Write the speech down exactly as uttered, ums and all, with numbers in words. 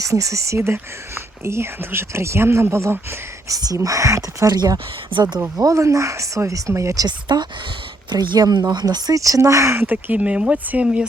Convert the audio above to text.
Сусіди. І дуже приємно було всім. Тепер я задоволена, совість моя чиста, приємно насичена такими емоціями.